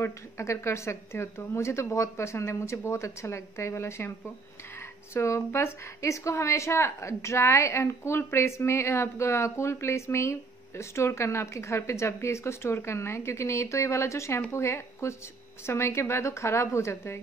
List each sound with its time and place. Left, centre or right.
0.0 s a woman's voice: left
5.1 s a woman's voice: left